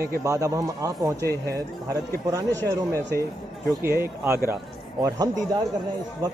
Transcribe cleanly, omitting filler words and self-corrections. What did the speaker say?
के बाद अब हम आ पहुँचे हैं भारत के पुराने शहरों में से, जो कि है एक आगरा, और हम दीदार कर रहे हैं इस वक्त।